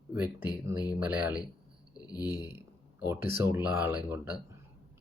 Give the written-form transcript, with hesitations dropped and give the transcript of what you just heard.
വ്യക്തി, ഈ മലയാളി, ഈ ഓട്ടിസം ഉള്ള ആളെയും കൊണ്ട്.